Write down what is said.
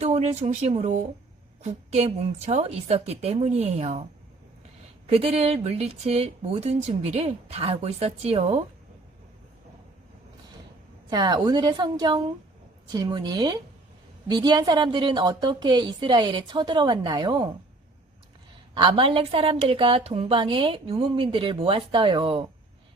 기드온을 중심으로 굳게 뭉쳐 있었기 때문이에요. 그들을 물리칠 모든 준비를 다 하고 있었지요. 자, 오늘의 성경 질문 1. 미디안 사람들은 어떻게 이스라엘에 쳐들어왔나요? 아말렉 사람들과 동방의 유목민들을 모았어요.